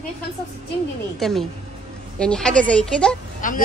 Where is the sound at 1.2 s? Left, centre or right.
Centre.